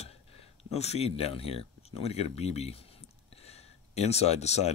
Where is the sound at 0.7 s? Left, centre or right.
Centre.